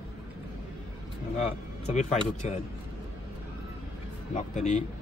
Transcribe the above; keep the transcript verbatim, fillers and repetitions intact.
แล้วก็สวิตช์ไฟฉุกเฉิน ล็อกตัวนี้